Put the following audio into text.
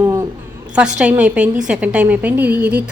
First time అయిపోయింది, second time అయిపోయింది, ఇది.